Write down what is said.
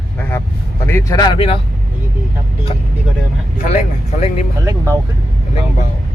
นะครับ ตอนนี้ใช้ได้แล้วพี่เนาะ ดีดีครับดีดีกว่าเดิมฮะ คันเร่งอะคันเร่งนิ่ม คันเร่งเบาขึ้น คันเร่งเบา